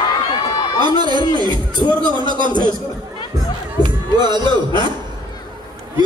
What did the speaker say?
अनुहार हेर्नु नि, चोरको भन्दा कम छ यसको। ओ हजुर।